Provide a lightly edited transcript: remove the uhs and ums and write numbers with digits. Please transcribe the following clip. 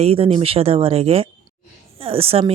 5 ನಿಮಿಷದವರೆಗೆ ಸಮಯ.